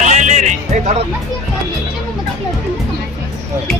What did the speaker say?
ಸಮಸ್ಯೆ sir, HM ಮತ್ತು ಕ್ಲರ್ಕಿಂದ ಸಮಸ್ಯೆ.